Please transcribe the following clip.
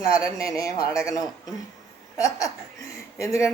నేనేం అడగను, ఎందుకంటే.